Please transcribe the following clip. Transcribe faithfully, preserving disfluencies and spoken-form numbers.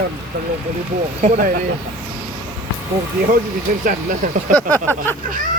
ตลกบริโภคบ่ได้เลย ปกติเขาจะเป็นจังซั่นนะ